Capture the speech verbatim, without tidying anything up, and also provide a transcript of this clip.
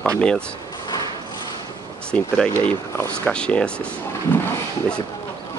Equipamentos se entregue aí aos caxienses nesse.